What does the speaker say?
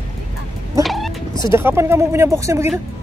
Wah, sejak kapan kamu punya boxnya begitu?